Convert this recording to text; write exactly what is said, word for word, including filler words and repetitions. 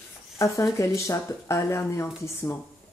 afin qu'elle échappe à l'anéantissement.